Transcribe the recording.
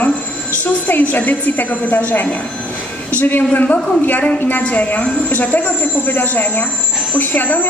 Szóstej już edycji tego wydarzenia. Żywię głęboką wiarę i nadzieję, że tego typu wydarzenia uświadomią